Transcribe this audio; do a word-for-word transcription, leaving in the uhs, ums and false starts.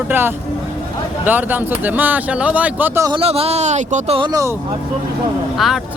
ওটা দরদাম চলছে মাশাআল্লাহ। ও ভাই, কত হলো ভাই, কত হলো? আট।